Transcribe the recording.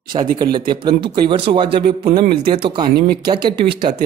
शादी कर लेते हैं। परंतु कई वर्षों बाद जब वे पुनः मिलते हैं तो कहानी में क्या क्या ट्विस्ट आते।